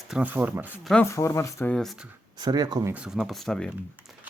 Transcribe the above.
Transformers. Transformers to jest seria komiksów na podstawie